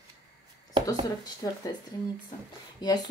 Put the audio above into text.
144 страница. Я